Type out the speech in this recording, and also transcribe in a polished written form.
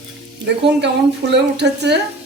দেখুন কেমন ফুলে উঠেছে।